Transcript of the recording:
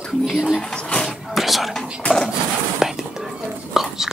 Okay, sorry.